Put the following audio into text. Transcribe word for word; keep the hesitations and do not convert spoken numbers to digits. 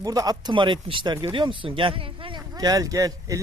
Burada at tımar etmişler, görüyor musun? Gel. Gel gel. Elini